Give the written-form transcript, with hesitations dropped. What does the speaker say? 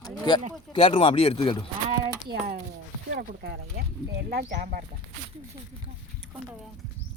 கேட்டுருவோம், அப்படியே எடுத்து கேட்டுருவோம். நாளைக்கு கீரை கொடுக்காதீங்க, எல்லாம் சாம்பார் தான். கொண்டு.